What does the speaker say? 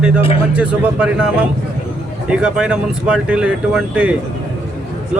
ఇది ఒక మంచి శుభ పరిణామం. ఇక పైన మున్సిపాలిటీలు ఎటువంటి